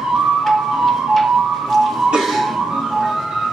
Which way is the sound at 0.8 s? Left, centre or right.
Centre.